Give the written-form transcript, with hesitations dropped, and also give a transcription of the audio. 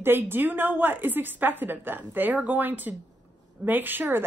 They do know what is expected of them. They are going to make sure that